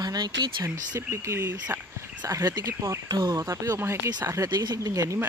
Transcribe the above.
Nah, iki jan sip iki, sak ret iki padha, tapi omah iki sak ret iki sing tinggani mek.